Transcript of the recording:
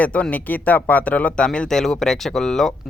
తో నిఖిత పాత్రలో తమిళ, తెలుగు ప్రేక్షకుల్లో.